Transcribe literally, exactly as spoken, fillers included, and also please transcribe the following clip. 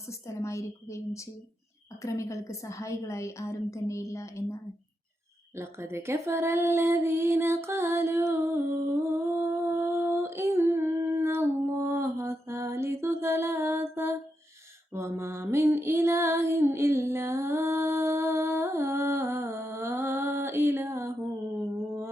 വാസസ്ഥലമായിരിക്കുകയും ചെയ്യും. അക്രമികൾക്ക് സഹായികളായി ആരും തന്നെയില്ല എന്നാണ്. لقد كفر الذين قالوا إن الله ثالث ثلاثة وما من إله إلا إله.